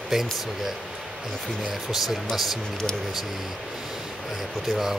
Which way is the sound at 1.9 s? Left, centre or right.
Centre.